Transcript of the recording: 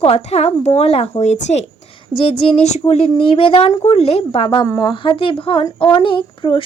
কথা বলা হয়েছে, যে জিনিসগুলি নিবেদন করলে বাবা মহাদেব হন অনেক।